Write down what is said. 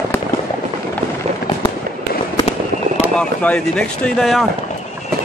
Machen wir auch gleich die nächste hinterher.